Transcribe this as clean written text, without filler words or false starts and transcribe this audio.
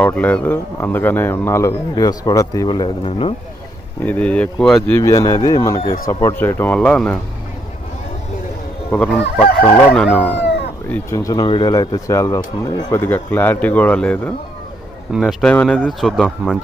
రావట్లేదు, అందుకనే ఉన్నాళ్ళు వీడియోస్ కూడా తీయలేదు నేను. ఇది ఎక్కువ జీబీ అనేది మనకి సపోర్ట్ చేయటం వల్ల కుదరని పక్షంలో నేను ఈ చిన్న చిన్న వీడియోలు అయితే చేయాల్సి వస్తుంది. కొద్దిగా క్లారిటీ కూడా లేదు. నెక్స్ట్ టైం అనేది చూద్దాం మంచి.